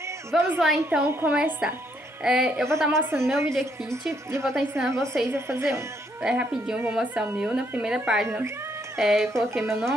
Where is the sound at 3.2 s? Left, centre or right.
Right.